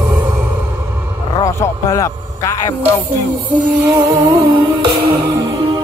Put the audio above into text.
Rosok balap KM Audio.